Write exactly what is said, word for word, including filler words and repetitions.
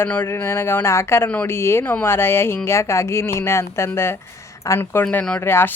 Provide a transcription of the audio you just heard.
ನೋಡ್ರಿ. ನನಗೆ ಅವನ ಆಕಾರ ನೋಡಿ ಏನೋ ಮಾರಾಯ ಹಿಂಗ್ಯಾಕೆ ಆಗಿ ನೀನು ಅಂತಂದು ಅನ್ಕೊಂಡೆ ನೋಡ್ರಿ. ಅಷ್ಟು.